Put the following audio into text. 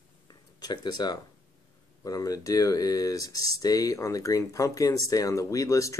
Check this out. What I'm going to do is stay on the green pumpkin, stay on the weedless